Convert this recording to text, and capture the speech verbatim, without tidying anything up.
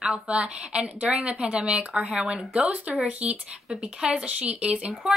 Alpha, and during the pandemic, our heroine goes through her heat, but because she is in quarantine,